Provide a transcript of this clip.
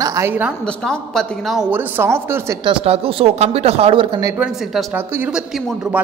Iron. இந்த stock பார்த்தீங்கன்னா ஒரு software sector stock. So computer hardware network sector stock. 23 ரூபாய்.